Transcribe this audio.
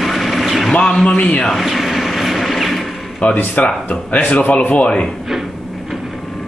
Mamma mia! L'ho distratto. Adesso lo fallo fuori.